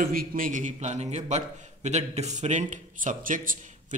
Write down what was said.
Week में यही planning है, but with a different subjects.